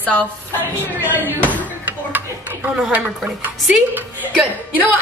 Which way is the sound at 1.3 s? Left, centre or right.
Right.